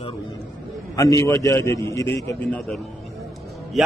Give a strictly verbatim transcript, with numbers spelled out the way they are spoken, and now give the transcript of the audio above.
عني وجادني إليك بالنظر.